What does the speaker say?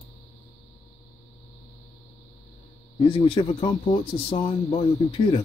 Using whichever COM ports assigned by your computer.